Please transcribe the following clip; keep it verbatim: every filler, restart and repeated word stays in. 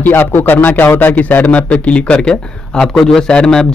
कि आपको करना क्या होता है कि सैड मैप पे क्लिक करके आपको जो है सैड मैप।